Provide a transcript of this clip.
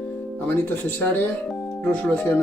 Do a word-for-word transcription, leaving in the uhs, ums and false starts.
Amanita caesarea, Russula.